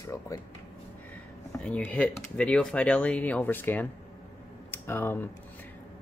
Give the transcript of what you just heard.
Real quick. And you hit video fidelity overscan.